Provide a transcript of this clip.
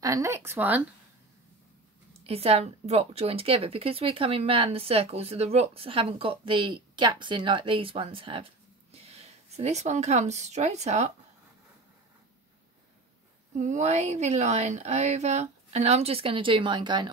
Our next one is our rock joined together. Because we're coming round the circle, so the rocks haven't got the gaps in like these ones have. So this one comes straight up, wavy line over, and I'm just going to do mine going